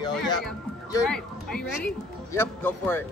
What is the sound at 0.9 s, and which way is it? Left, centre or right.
A man's voice, centre.